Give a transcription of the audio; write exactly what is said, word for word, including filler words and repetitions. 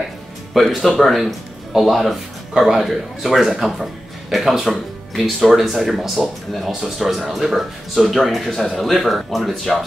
But you're still burning a lot of carbohydrate. So where does that come from? That comes from being stored inside your muscle and then also stores in our liver. So during exercise, our liver, one of its jobs